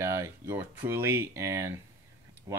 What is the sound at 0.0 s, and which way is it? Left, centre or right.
Speech, centre.